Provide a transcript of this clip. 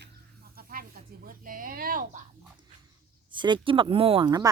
มากระทันก็สิเบิดแล้วบาดนี้ สิได้กินบักม่วงนะบา